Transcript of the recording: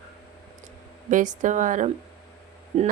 బేస్తవారం.